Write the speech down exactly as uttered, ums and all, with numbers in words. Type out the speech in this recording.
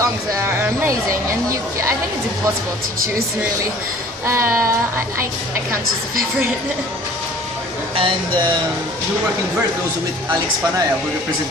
Songs are amazing, and you, I think it's impossible to choose, really. Uh, I, I, I can't choose a favorite. And um, you're working very closely with Alex Panaya, who represents.